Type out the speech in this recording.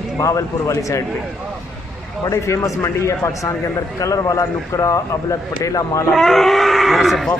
बहावलपुर वाली साइड पे। बड़ी फेमस मंडी है पाकिस्तान के अंदर। कलर वाला नुकरा, अबलक, पटेला माल आपको यहाँ से।